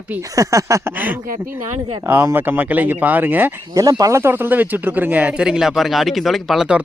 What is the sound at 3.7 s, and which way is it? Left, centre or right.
Speech, right.